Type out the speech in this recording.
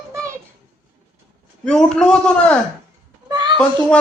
मी उठलो होतो ना, पण तुम्हाला.